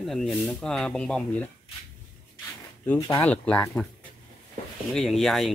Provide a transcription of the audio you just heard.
Nên nhìn nó có bông bông vậy đó. Tướng tá lực lạc nè. Mấy cái dàn dai.